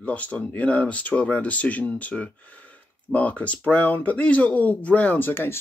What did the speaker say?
Lost on unanimous 12-round decision to Marcus Brown. But these are all rounds against